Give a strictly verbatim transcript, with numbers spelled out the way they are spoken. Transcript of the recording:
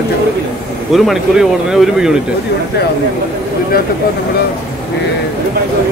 ഒരു മണിക്കൂർ ഓടുന്ന ഒരു യൂണിറ്റ്. ഒരു യൂണിറ്റേ ആവുന്നുള്ളൂ. ഇതിന്റെ അകത്തിപ്പോൾ നമ്മൾ ഈ.